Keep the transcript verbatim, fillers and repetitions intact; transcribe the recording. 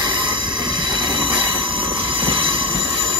(no speech)